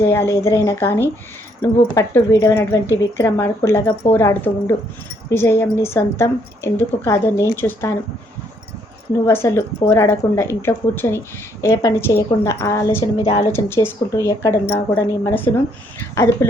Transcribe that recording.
అపజయాలు ఎదురైనా కానీ నువ్వు పట్టు వీడవనటువంటి విక్రమార్కుల్లాగా పోరాడుతూ ఉండు. విజయం నీ సొంతం ఎందుకు కాదో నేను చూస్తాను. నువ్వు అసలు పోరాడకుండా ఇంట్లో కూర్చొని ఏ పని చేయకుండా ఆలోచన మీద ఆలోచన చేసుకుంటూ ఎక్కడున్నా కూడా నీ మనసును అదుపులో.